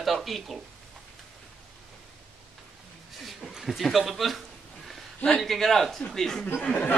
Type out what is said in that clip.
That are equal. Then you can get out, please.